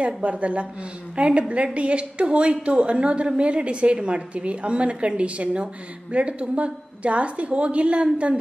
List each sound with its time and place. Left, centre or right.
0.0 s a woman's voice: right